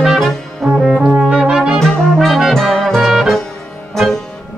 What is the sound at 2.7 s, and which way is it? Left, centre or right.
Music, centre.